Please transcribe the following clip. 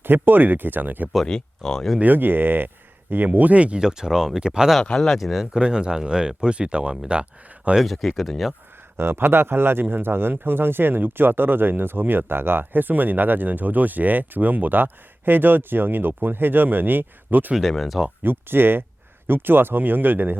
갯벌이 이렇게 있잖아요. 갯벌이. 근데 여기에 이게 모세의 기적처럼 이렇게 바다가 갈라지는 그런 현상을 볼 수 있다고 합니다. 여기 적혀 있거든요. 바다 갈라짐 현상은 평상시에는 육지와 떨어져 있는 섬이었다가 해수면이 낮아지는 저조시에 주변보다 해저 지형이 높은 해저면이 노출되면서 육지와 섬이 연결되는